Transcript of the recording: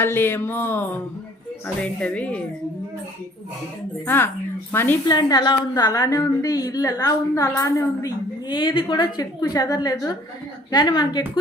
మళ్ళీ ఏమో అవేంటవి, money plant ఎలా ఉందో అలానే ఉంది, ఇల్లు ఎలా ఉందో అలానే ఉంది, ఏది కూడా చెక్కు చెదరలేదు. కానీ మనకి ఎక్కువ.